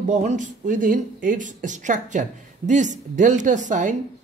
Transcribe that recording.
Bonds within its structure. This delta sign.